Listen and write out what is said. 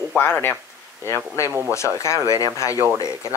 quá rồi anh em, thì em cũng nên mua một sợi khác về anh em thay vô để cái.